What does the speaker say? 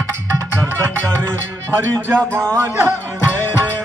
दर्शन कर भरी जवानी मेरे।